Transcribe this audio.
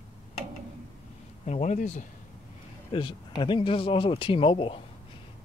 And one of these is, I think this is also a T-Mobile.